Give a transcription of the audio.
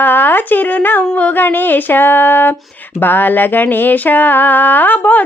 చిరునవ్వు గణేశ, బాలగణేశ.